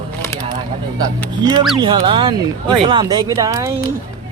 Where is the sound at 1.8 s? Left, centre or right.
Centre.